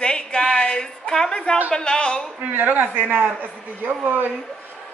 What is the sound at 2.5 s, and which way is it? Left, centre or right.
A woman's voice, right.